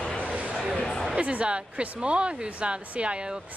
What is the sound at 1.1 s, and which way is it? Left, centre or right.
Speech, right.